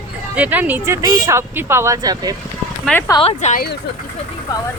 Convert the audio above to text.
যেটা নিচেতেই সব কি পাওয়া যাবে, মানে পাওয়া যায়ও, সত্যি সত্যি পাওয়া।